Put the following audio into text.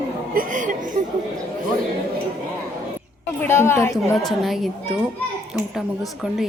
ಊಟ ತುಂಬ ಚೆನ್ನಾಗಿತ್ತು. ಊಟ ಮುಗಿಸ್ಕೊಂಡು.